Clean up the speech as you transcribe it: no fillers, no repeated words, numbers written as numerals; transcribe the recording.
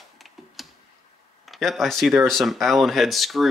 Yep, I see there are some Allen head screws.